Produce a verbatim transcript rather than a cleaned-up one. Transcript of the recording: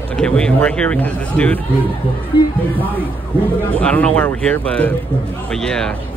Okay, we, we're here because this dude, I don't know why we're here, but, but yeah.